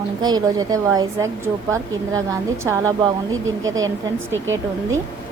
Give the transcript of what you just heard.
ఇంకా ఈరోజు అయితే వైజాగ్ జూ పార్క్ ఇందిరాగాంధీ చాలా బాగుంది. దీనికైతే ఎంట్రన్స్ టికెట్ ఉంది.